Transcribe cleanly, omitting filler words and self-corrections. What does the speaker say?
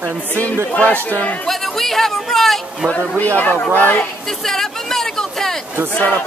And seem to question whether we have a right to set up a medical tent. To set up